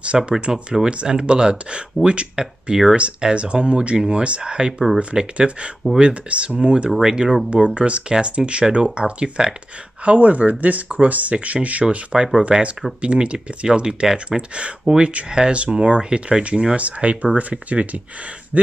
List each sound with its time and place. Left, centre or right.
0.1 s speech: right
2.0 s speech: centre
2.4 s speech: right
7.0 s speech: centre
7.4 s speech: right
10.0 s speech: right
12.1 s speech: centre
12.5 s speech: right